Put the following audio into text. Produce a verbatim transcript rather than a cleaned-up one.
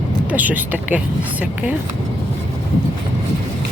Та щось таке сяке.